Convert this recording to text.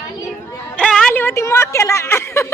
आली होती मोक्याला.